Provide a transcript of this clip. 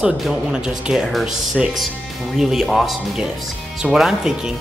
Also don't want to just get her 6 really awesome gifts. So what I'm thinking